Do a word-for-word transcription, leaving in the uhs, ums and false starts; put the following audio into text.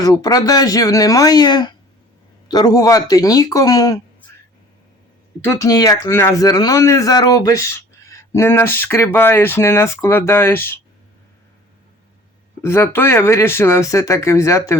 Продажів немає, торгувати нікому. Тут ніяк на зерно не заробиш, не нашкрібаєш, не наскладаєш. Зато я вирішила все-таки взяти.